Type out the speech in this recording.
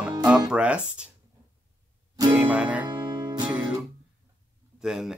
Up rest, A minor, 2, then